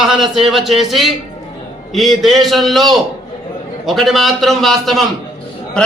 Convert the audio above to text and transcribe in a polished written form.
వాహన సేవ చేసి ఈ దేశంలో ఒకటి మాత్రం వాస్తవం.